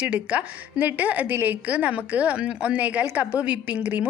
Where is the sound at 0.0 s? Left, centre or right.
Centre.